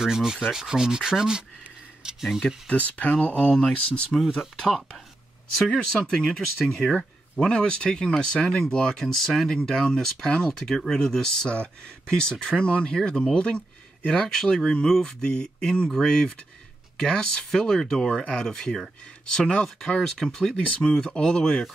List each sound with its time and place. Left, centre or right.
0.0 s sanding: centre
2.4 s speech: left
4.2 s speech: centre
7.3 s speech: centre